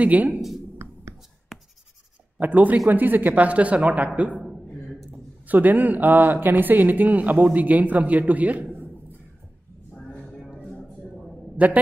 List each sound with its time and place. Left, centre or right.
0.0 s speech: right
2.3 s speech: right
5.5 s speech: right
9.9 s music: centre
11.5 s a man's voice: right